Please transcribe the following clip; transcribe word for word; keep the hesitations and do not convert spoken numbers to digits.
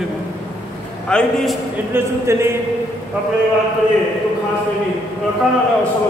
Iodine એટલે શું તેની આપણે વાત કરીએ તો ખાસ તેની પ્રકાર અને અસરો.